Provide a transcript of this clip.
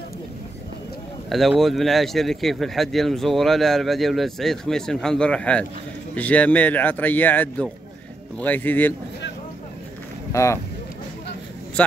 هذا هو بن عاشر اللي كيف الحد ديال المزورة، لا أربعة ديال ولاد سعيد، خميس محمد بن رحال، جميع العطريه عدو بغيتي ديال.